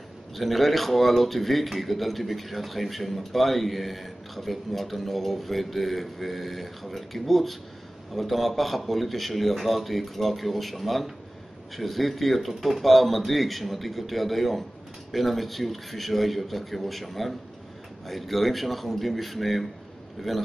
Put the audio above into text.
זה נראה לכאורה לא טבעי, כי גדלתי בקריית חיים של מפא"י, חבר תנועת הנוער העובד וחבר קיבוץ, אבל את המהפך הפוליטי שלי עברתי כבר כראש אמ"ן, שזיהיתי את אותו פער מדאיג שמדאיג אותי עד היום, בין המציאות כפי שראיתי אותה כראש אמ"ן, האתגרים שאנחנו עומדים בפניהם, לבין